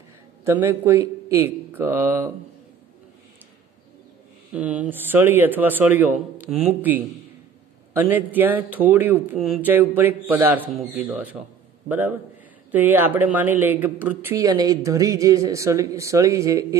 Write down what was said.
તમે કોઈ એક સળી અથવા સળિયો મૂકી અને ત્યાં થોડી ઊંચાઈ ઉપર એક પદાર્થ મૂકી દો છો, બરાબર? તો એ આપણે માની લઈએ કે પૃથ્વી અને એ ધરી જે સળી છે.